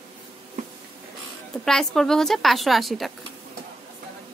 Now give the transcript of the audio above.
তো প্রাইস পড়বে হচ্ছে 580 টাকা।